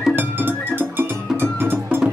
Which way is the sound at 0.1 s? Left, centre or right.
Right.